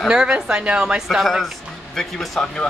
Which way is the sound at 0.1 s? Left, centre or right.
Centre.